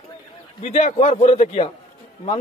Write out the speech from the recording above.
বিধায়ক হওয়ার পরে থাকিয়া।